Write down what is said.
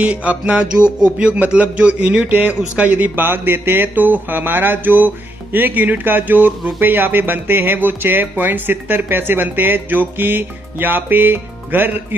अपना जो उपयोग मतलब जो यूनिट है उसका यदि भाग देते हैं तो हमारा जो एक यूनिट का जो रुपए यहाँ पे बनते हैं वो 6.70 पैसे बनते हैं, जो कि यहाँ पे घर।